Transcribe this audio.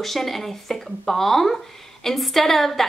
And a thick balm instead of that.